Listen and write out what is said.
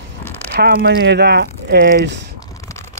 How many of that is